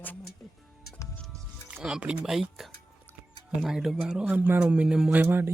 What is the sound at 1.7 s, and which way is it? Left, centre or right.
Speech, centre.